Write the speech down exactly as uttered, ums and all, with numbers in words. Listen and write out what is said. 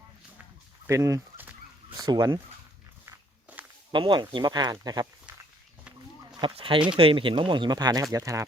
เป็น สวน มะม่วงหิมพานต์นะครับ ครับใครไม่เคยเห็นมะม่วงหิมพานต์นะครับเดี๋ยวธนา